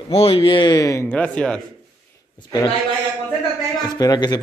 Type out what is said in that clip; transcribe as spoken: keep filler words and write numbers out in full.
Muy bien, gracias. Espera, Ahí va, ahí va, ahí va, concéntrate, ahí va. espera que se